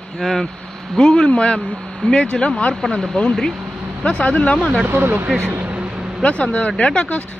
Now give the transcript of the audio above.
Google இமேஜில் mark பண்ண அந்த பவுண்ட்ரி, ப்ளஸ் அது இல்லாமல் அந்த இடத்தோட லொக்கேஷன், ப்ளஸ் அந்த டேட்டா காஸ்ட்.